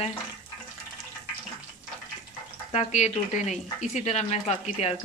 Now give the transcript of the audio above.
ताकि ये टूटे नहीं। इसी तरह मैं बाकी तैयार।